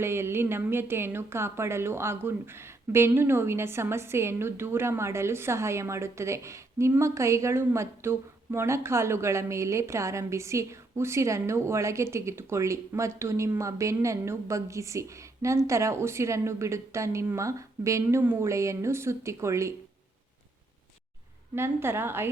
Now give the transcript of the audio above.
ಮೂಳೆಯಲ್ಲಿ ನಮ್ಯತೆಯನ್ನು ಕಾಪಾಡಲು ಹಾಗೂ ಬೆನ್ನು ನೋವಿನ ಸಮಸ್ಯೆಯನ್ನು ದೂರ ಮಾಡಲು ಸಹಾಯ ಮಾಡುತ್ತದೆ. ನಿಮ್ಮ ಕೈಗಳು ಮತ್ತು ಮೊಣಕಾಲುಗಳ ಮೇಲೆ ಪ್ರಾರಂಭಿಸಿ. ಉಸಿರನ್ನು ಒಳಗೆ ತೆಗೆದುಕೊಳ್ಳಿ ಮತ್ತು ನಿಮ್ಮ ಬೆನ್ನನ್ನು ಬಗ್ಗಿಸಿ. ನಂತರ ಉಸಿರನ್ನು ಬಿಡುತ್ತಾ ನಿಮ್ಮ ಬೆನ್ನು ಮೂಳೆಯನ್ನು ಸುತ್ತಿಕೊಳ್ಳಿ. ನಂತರ.